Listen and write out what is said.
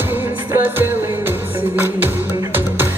Дитинства зелений цвіт.